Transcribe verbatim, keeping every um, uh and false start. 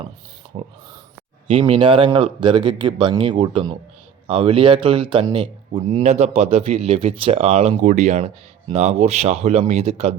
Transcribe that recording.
ഈ മിനാരങ്ങൾ ദർഗയ്ക്ക് ഭംഗി കൂട്ടുന്നു. ഔലിയാക്കളിൽ തന്നെ ഉന്നത പദവി ലഭിച്ച ആളും കൂടിയാണ് നാഗൂർ ഷാഹുൽ ഹമീദ്.